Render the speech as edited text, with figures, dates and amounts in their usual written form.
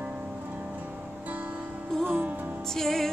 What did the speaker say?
Ooh, tears.